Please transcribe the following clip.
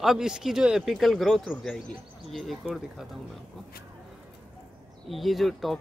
अब इसकी जो एपिकल ग्रोथ रुक जाएगी। ये एक और दिखाता हूँ मैं आपको, ये जो टॉप।